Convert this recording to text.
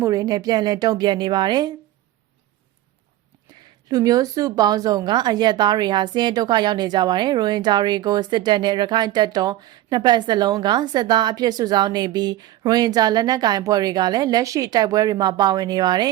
မှုတွေနဲ့ပြန်လည်တုံ့ပြန်နေပါတယ်။လူမျိုးစုပေါင်းစုံကအရပ်သားတွေဟာဆင်းရဲဒုက္ခရောက်နေကြပါတယ်။ရိုဟင်ဂျာတွေကိုစစ်တပ်နဲ့ရခိုင်တပ်တော်နှစ်ဖက်စလုံးကစစ်သားအဖြစ်စုဆောင်းနေပြီးရိုဟင်ဂျာလက်နက်ကိုင်အဖွဲ့တွေကလည်းလက်ရှိတိုက်ပွဲတွေမှာပါဝင်နေပါတယ်။